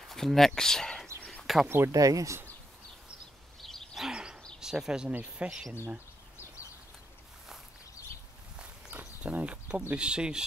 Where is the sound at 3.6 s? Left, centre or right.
Centre.